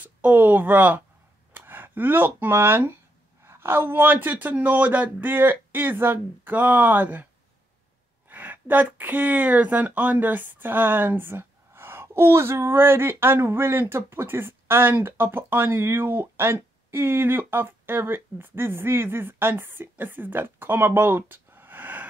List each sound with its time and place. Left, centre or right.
0.0 s speech: right
8.3 s speech: right